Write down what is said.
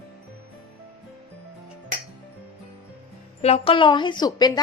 เราก็รอให้สุกเป็น